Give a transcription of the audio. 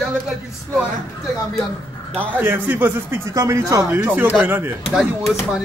Look like it's slow and thing and be on. KFC versus Pixie, come in the jungle. You see what's going on here? That you worse man.